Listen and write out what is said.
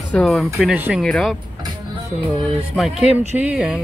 So I'm finishing it up. So it's my kimchi and